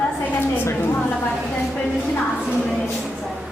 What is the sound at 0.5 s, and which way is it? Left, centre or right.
Speech, left.